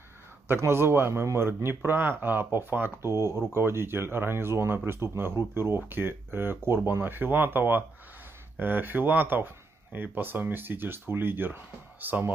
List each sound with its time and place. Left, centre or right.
0.5 s a man's voice: right